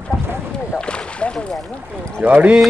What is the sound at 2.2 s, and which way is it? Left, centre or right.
Speech, right.